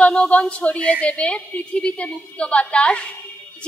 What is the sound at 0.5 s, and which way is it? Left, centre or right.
A woman's voice, left.